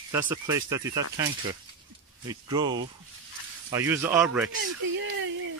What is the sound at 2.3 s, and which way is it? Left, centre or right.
Speech, centre.